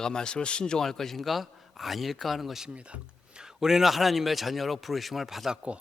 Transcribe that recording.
말씀을 순종할 것인가 아닐까 하는 것입니다. 우리는 하나님의 자녀로 부르심을 받았고.